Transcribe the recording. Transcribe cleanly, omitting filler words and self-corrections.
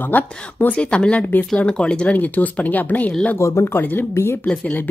Mostly Tamil Nadu பேஸ்லான காலேஜில் நீங்கள் choose பண்ணீங்க அப்படின்னா எல்லா கவர்மெண்ட் காலேஜிலும் BA plus LLB.